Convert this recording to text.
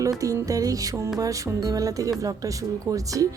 হলো 3 তারিখ সোমবার সন্ধেবেলা থেকে ব্লগটা শুরু করছি।